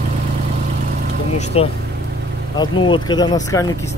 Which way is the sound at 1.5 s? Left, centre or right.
Centre.